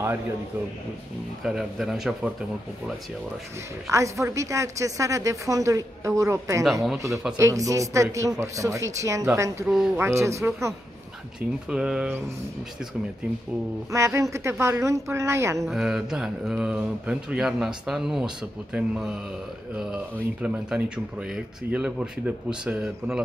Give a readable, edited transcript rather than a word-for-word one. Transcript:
Adică care ar deranja foarte mult populația orașului Ploiești. Ați vorbit de accesarea de fonduri europene. Da, în momentul de față avem două proiecte Există timp suficient pentru acest lucru? Timp, știți cum e timpul. Mai avem câteva luni până la iarnă. Da, pentru iarna asta nu o să putem implementa niciun proiect. Ele vor fi depuse până la